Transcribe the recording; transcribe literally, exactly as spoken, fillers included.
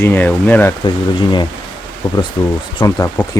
Rodzinie, umiera ktoś w rodzinie, po prostu sprząta po kim.